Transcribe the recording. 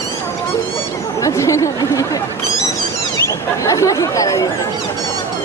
間違いない。